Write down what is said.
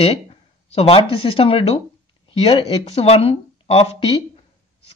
So what the system will do here, x1 of t.